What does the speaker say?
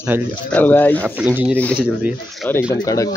Hello guys, आपकी engineering कैसी चल रही है? अरे एकदम कड़क।